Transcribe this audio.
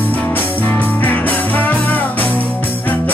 And I howl at the